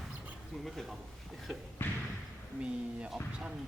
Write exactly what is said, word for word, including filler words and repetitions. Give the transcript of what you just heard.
มึงไม่เคยลอง ไม่เคย มี option.